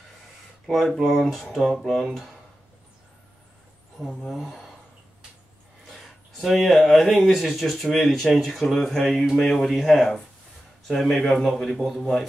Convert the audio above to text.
Light blonde, dark blonde. So yeah, I think this is just to really change the colour of hair you may already have. So maybe I've not really bought the right